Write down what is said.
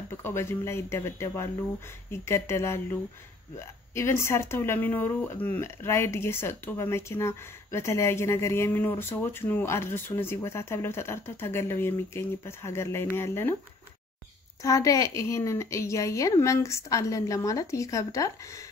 ተደብቀው በጅምላ ይደበደባሉ፣ ይገደላሉ። Even ሰርተው ለሚኖሩ ride እየሰጡ በመኪና በተለያየ ነገር የሚኖሩ ሰዎች ኑ አድርሱን እዚህ ቦታ ተብለው ተጠርተው ተገለው የሚገኝበት ሀገር ላይ ነው ያለነው። ታዲያ ይሄንን እያየን መንግስት አለን ለማለት ይከብዳል።